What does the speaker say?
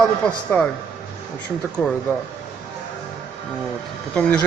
Поставь. В общем, такое, да. Вот. Потом мне.